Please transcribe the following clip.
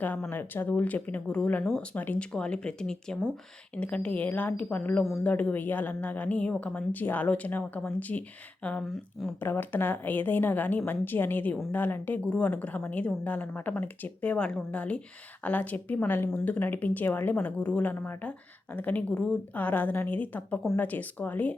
మన చదువులు చెప్పిన గురువులను స్మరించుకోవాలి ప్రతినిత్యము. ఎందుకంటే ఎలాంటి పనుల్లో ముందడుగు వెయ్యాలన్నా కానీ ఒక మంచి ఆలోచన, ఒక మంచి ప్రవర్తన ఏదైనా కానీ మంచి అనేది ఉండాలంటే గురువు అనుగ్రహం అనేది ఉండాలన్నమాట. మనకి చెప్పేవాళ్ళు ఉండాలి. అలా చెప్పి మనల్ని ముందుకు నడిపించే వాళ్ళే మన గురువులు అన్నమాట. అందుకని గురువు ఆరాధన అనేది తప్పకుండా చేసుకోవాలి.